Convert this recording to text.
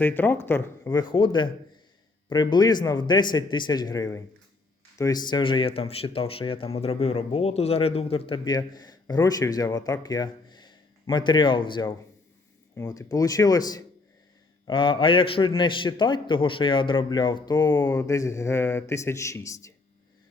Цей трактор виходить приблизно в 10 тисяч гривень. Тобто це вже я там вважав, що я там одробив роботу за редуктор тобі, гроші взяв, а так я матеріал взяв. От, і вийшло. А якщо не считати того, що я одробляв, то десь тисяч 6.